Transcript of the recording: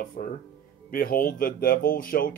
Behold, the devil shall